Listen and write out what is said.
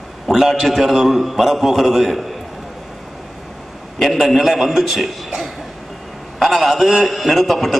உள்ளாட்சி தேர்தல் வரப்போகிறது என்ற நிலை வந்துச்சு. ஆனால் அது நிறுத்தப்பட்டது.